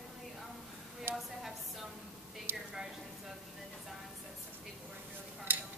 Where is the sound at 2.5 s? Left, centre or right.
Right.